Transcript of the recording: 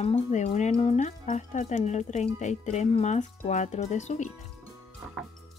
Vamos de una en una hasta tener 33 más 4 de subida.